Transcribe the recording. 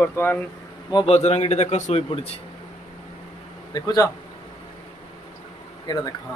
ବର୍ତ୍ତମାନ ମୋ ବଜରଙ୍ଗୀଟି ଦେଖ ଶୋଇ ପଡ଼ିଛି, ଦେଖୁଛ? ଏଇଟା ଦେଖ।